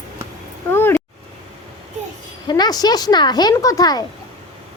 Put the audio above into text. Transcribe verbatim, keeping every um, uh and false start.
ও না, শেষ না। হেন কোথায়?